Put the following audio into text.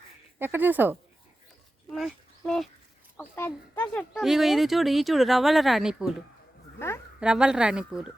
ఎక్కడ చూసావు? ఒక పెద్ద చెట్టు. ఇగో ఇది చూడు, ఈ చూడు, రవ్వల రాణి పూలు, రవ్వల రాణి పూలు.